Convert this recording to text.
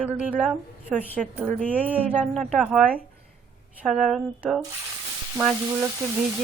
দিলাম, সর্ষের তেল দিয়েই এই রান্নাটা হয় সাধারণত। মাছগুলোকে ভেজে।